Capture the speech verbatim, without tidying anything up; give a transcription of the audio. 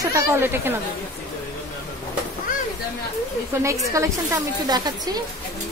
টাকা হলে এটা কেনা যাবে। তো নেক্সট কালেকশনটা আমি একটু দেখাচ্ছি।